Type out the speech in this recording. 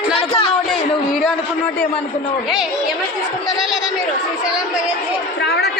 అనుకున్నావు నువ్వు వీడియో అనుకున్నావు, ఏమనుకున్నావు? ఏమైనా తీసుకుంటారా లేదా మీరు? శ్రీశైలం పోయేది. శ్రావణ.